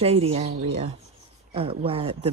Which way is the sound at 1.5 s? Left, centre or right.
Centre.